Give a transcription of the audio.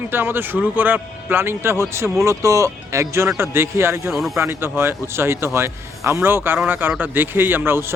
আমাদের শুরু করার প্ল্যানিংটা হচ্ছে মূলত একজনেরটা দেখেই আরেকজন অনুপ্রাণিত হয়, উৎসাহিত হয়। আমরাও কারো না কারোটা দেখেই আমরা উৎসাহ।